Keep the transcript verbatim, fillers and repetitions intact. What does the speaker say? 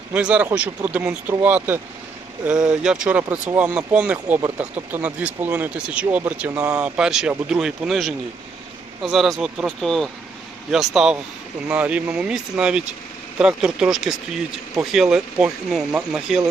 Ну і зараз хочу продемонструвати. Е, Я вчора працював на повних обертах, тобто на дві з половиною тисячі обертів на першій або другій пониженій. А зараз от просто я став на рівному місці, навіть трактор трошки стоїть похили, пох, ну, нахилений.